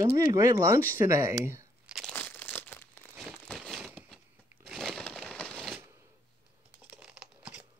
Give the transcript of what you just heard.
Gonna be a great lunch today.